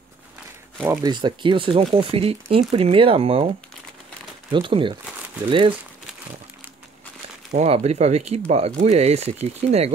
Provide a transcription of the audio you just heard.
Vamos abrir isso daqui, vocês vão conferir em primeira mão junto comigo, beleza? Vamos abrir para ver que bagulho é esse aqui, que negócio.